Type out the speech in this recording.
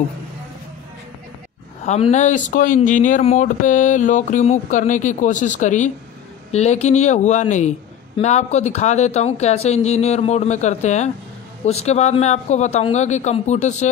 हमने इसको engineer mode पे लॉक रिमूव करने की कोशिश करी, लेकिन ये हुआ नहीं। मैं आपको दिखा देता हूँ कैसे इंजीनियर मोड में करते हैं। उसके बाद मैं आपको बताऊंगा कि कंप्यूटर से।